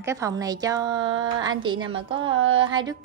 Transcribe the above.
Cái phòng này cho anh chị nào mà có hai đứa.